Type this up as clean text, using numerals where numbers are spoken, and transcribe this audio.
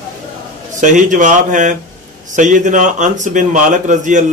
सही जवाब है सैयदना अनस बिन मालिक रजी।